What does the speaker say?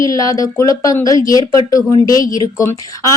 இல்லாத குழப்பங்கள் ஏற்பட்டு கொண்டே இருக்கும்.